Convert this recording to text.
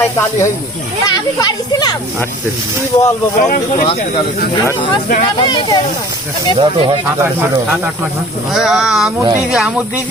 আমি বাড়ি ছিলাম। আসছে। কি বলবো। আমুদ দিয়েছি, আমুদ দিয়েছি।